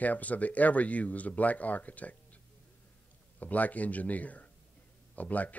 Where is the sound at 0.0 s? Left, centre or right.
Left.